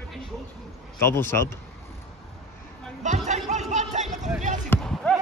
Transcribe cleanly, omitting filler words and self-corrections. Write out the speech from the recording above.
Double sub.